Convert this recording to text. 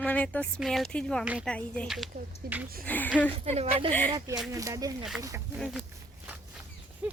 મને તો સ્મેલથી જ વોમિટ આવી જાય. અને વાડો હરા પિયાના દાદે.